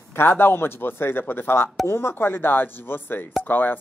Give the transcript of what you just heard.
Cada uma de vocês vai poder falar uma qualidade de vocês. Qual é a